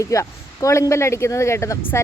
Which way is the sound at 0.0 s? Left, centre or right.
Left.